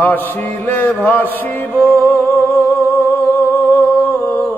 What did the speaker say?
ভাসিলে ভাসিব।